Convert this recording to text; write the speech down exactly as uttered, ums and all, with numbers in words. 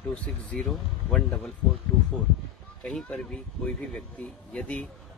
Two six zero one double four two four. कहीं पर भी कोई भी व्यक्ति यदि।